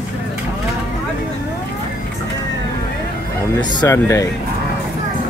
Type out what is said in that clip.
On this Sunday.